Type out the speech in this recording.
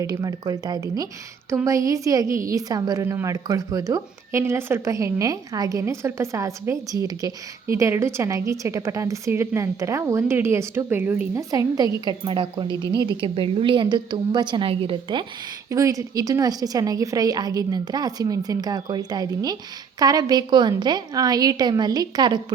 Ready ಮಾಡ್ಕೊಳ್ತಾ ಇದ್ದೀನಿ. ತುಂಬ ಈಸಿಯಾಗಿ ಈ ಸಾಂಬಾರನ್ನು ಮಾಡ್ಕೊಳ್ಬೋದು. ಏನಿಲ್ಲ, ಸ್ವಲ್ಪ ಎಣ್ಣೆ, ಹಾಗೆಯೇ ಸ್ವಲ್ಪ ಸಾಸಿವೆ, ಜೀರಿಗೆ ಇದೆರಡು ಚೆನ್ನಾಗಿ ಚಟಪಟ ಅಂತ ಸಿಡಿದ ನಂತರ ಒಂದು ಹಿಡಿಯಷ್ಟು ಬೆಳ್ಳುಳ್ಳಿನ ಸಣ್ಣದಾಗಿ ಕಟ್ ಮಾಡಿ ಹಾಕ್ಕೊಂಡಿದ್ದೀನಿ. ಇದಕ್ಕೆ ಬೆಳ್ಳುಳ್ಳಿ ಅಂತೂ ತುಂಬ ಚೆನ್ನಾಗಿರುತ್ತೆ. ಈಗ ಇದನ್ನು ಅಷ್ಟೇ ಚೆನ್ನಾಗಿ ಫ್ರೈ ಆಗಿದ ನಂತರ ಹಸಿಮೆಣ್ಸಿನ್ಕಾಯಿ ಹಾಕ್ಕೊಳ್ತಾ ಇದ್ದೀನಿ. ಖಾರ ಬೇಕು ಅಂದರೆ ಈ ಟೈಮಲ್ಲಿ ಖಾರದ ಪುಡಿ.